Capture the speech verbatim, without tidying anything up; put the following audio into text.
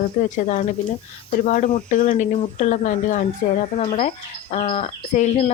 വെച്ചതാണ്. പിന്നെ ഒരുപാട് മുട്ടുകളുണ്ട്. ഇനി മുട്ടുള്ള പ്ലാന്റ് കാണിച്ചു തരാം. അപ്പോൾ നമ്മുടെ സെയിലിനുള്ള.